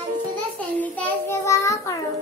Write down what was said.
তাৰপিছতে চেনিটাইজ ব্যৱহাৰ কৰক।